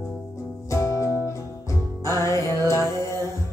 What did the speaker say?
I ain't lying.